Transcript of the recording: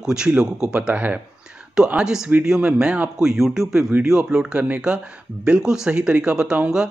कुछ ही लोगों को पता है। तो आज इस वीडियो में मैं आपको YouTube पे वीडियो अपलोड करने का बिल्कुल सही तरीका बताऊंगा।